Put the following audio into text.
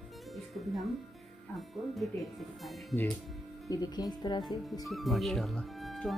तो इसको भी हम आपको डिटेल से दिखाएंगे। जी। ये देखें इस तरह से इसके माशाअल्लाह। स्टोन।